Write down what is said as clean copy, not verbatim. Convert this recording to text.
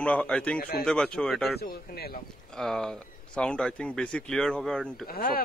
তোমরা I think শুনতে পাচ্ছ, এটার sound I think বেশি ক্লিয়ার হবে আর।